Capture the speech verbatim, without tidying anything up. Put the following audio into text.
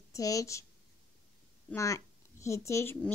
Teach my he teach me.